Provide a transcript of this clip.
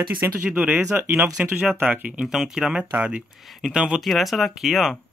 700 de dureza e 900 de ataque. Então tira metade. Então eu vou tirar essa daqui, ó.